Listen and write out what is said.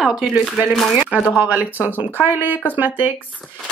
Jeg har tydeligvis veldig mange. Da har jeg litt sånn som Kylie Cosmetics.